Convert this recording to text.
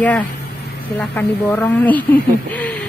Ya, silahkan diborong nih.